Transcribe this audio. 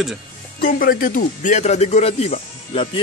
Compra anche tu, pietra decorativa. La pietra.